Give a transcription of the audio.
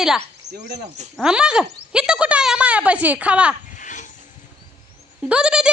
तिला. एवढं लांब? हा, मग इथं कुठं आहे मायापाशी खावा दूध बी.